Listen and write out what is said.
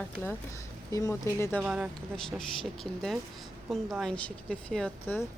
Farklı bir modeli de var arkadaşlar şu şekilde. Bunun da aynı şekilde fiyatı.